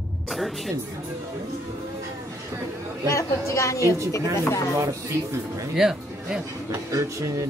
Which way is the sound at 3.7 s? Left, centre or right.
Right.